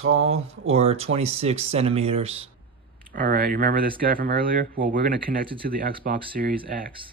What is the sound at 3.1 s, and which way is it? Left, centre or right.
Speech, right.